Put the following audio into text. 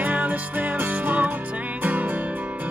This little small town.